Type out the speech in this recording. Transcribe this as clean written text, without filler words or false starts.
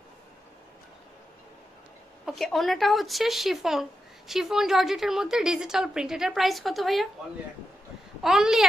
ওকে, ওনাটা হচ্ছে chiffon, chiffon জর্জেটের মধ্যে ডিজিটাল প্রিন্ট। এটার প্রাইস কত ভাইয়া? অনলি।